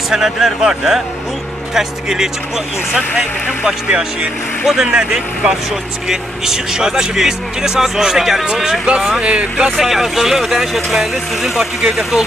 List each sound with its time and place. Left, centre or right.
0.1 s speech: centre
3.6 s speech: right
4.6 s speech: centre
9.2 s speech: right
9.8 s speech: centre